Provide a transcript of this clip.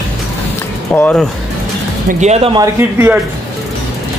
और मैं गया था मार्केट भी आज।